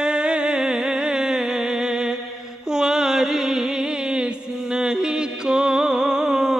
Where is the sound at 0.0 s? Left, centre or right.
Right.